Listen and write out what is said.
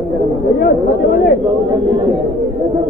भैया।